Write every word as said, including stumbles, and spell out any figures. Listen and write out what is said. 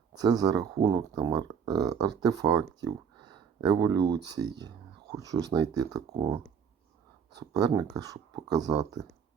Це за рахунок там ар- е, артефактів, еволюцій. Хочу знайти такого суперника, щоб показати.